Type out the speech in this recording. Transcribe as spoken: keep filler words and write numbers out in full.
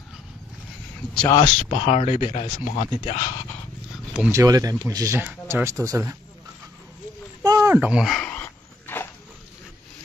Just পাহাড়ে বেড়াই আছে মহান। এতিয়া পहुঁচিবলৈ টাইম পहुঁচিছে। চাৰ্চটো আছে ইমান ডাঙৰ।